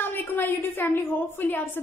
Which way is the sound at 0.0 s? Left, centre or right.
Left.